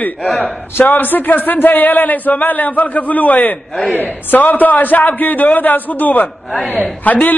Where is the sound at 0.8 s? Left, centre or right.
Left.